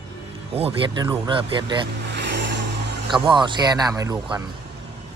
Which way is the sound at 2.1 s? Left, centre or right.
Right.